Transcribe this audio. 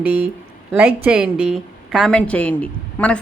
Like చేయండి, comment చేయండి. మన.